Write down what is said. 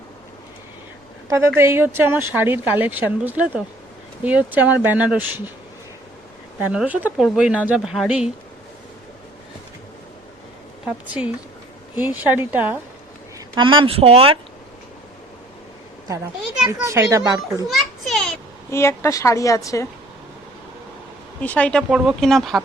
আপাতত এই হচ্ছে আমার শাড়ির কালেকশন, বুঝলে তো? এই হচ্ছে আমার বেনারসি। বেনারসি তো পরবোই না, যা ভারী। ভাবছি এই শাড়িটা, মামাম সর, দাঁড়া, এই শাড়িটা বার করি। এই একটা শাড়ি আছে, এই শাড়িটা পরবো কিনা ভাব।